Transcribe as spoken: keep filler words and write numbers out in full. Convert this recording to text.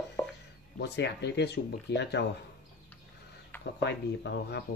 บ่แซ่บเลยเด้ซุปบักเขือเจ้า ค่อยๆบีบเอาครับผม